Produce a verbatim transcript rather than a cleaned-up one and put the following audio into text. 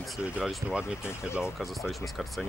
Graliśmy ładnie, pięknie dla oka, zostaliśmy skarceni.